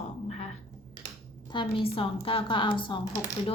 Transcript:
2นะคะ ถ้ามี 29 ก็เอา 26 ไปด้วย